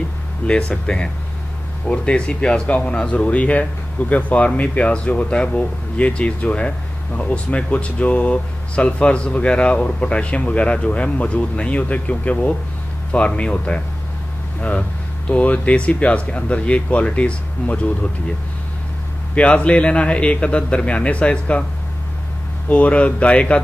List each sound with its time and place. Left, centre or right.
0.5 s speech: centre
19.3 s speech: left
22.7 s speech: left